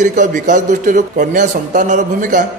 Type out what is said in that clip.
ବିକାଶ ଦୃଷ୍ଟିରୁ କନ୍ୟା ସନ୍ତାନର ଭୂମିକା।